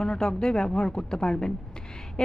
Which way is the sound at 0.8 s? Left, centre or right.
Left.